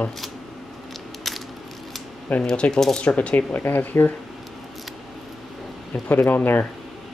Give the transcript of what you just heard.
Then you'll take a little strip of tape like I have here and put it on there.